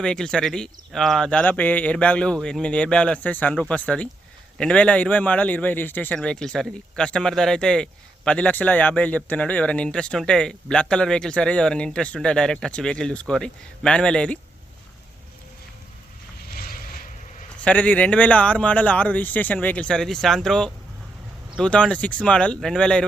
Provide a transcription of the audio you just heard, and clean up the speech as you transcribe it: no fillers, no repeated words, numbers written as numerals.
Vehicle sir ఇది. దాదాపు air బ్యాగ్లు, 8 ఎయిర్ బ్యాగ్లు వస్తాయి, సన్ రూఫ్ వస్తుంది. 2020 model, 20 registration vehicle sir ఇది. కస్టమర్ ధర అయితే 10,50,000 చెప్తున్నాడు. ఎవరైనా ఇంట్రెస్ట్ ఉంటే, black colour vehicle sir ఇది. ఎవరైనా ఇంట్రెస్ట్ ఉంటే డైరెక్ట్ వచ్చి వెహికల్ చూసుకోరి. మాన్యువల్ ఏది సార్ ఇది. 2006 model, 6 registration vehicle sir ఇది. Santro 2006 model, 2020.